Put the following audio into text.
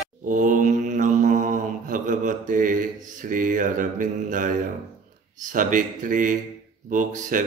Om Namo Bhagavate Sri Aravindaya. Savitri, Book 7.